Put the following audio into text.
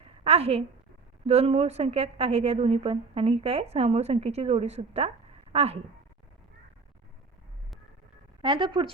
आहे. दोन मूळ संख्या आहेत या दोन्ही पण आणि ही काय सहमूळ संख्येची जोडीसुद्धा आहे. त्यानंतर पुढची.